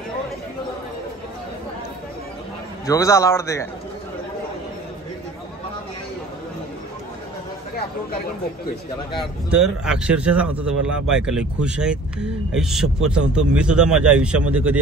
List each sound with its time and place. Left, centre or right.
2.9 s a man's voice: centre
9.2 s speech: centre